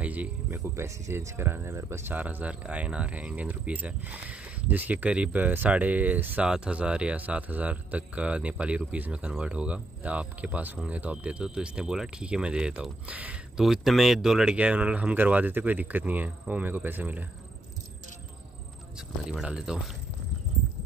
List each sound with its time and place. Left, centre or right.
0.0 s speech: right
0.5 s speech: right
0.8 s speech: right
2.1 s speech: right
13.6 s speech: centre
14.5 s speech: right
18.9 s speech: centre